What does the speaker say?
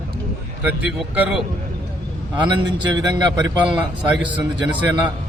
ప్రతి ఒక్కరూ ఆనందించే విధంగా పరిపాలన సాగిస్తుంది జనసేన.